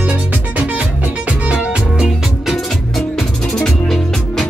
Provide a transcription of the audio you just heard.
(no speech)